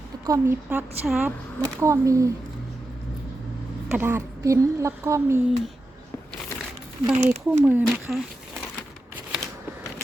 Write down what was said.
แล้วก็มีปลั๊กชาร์จ แล้วก็มี กระดาษปริ้นแล้วก็มี ใบคู่มือนะคะ